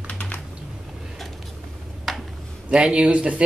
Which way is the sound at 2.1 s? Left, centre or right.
Centre.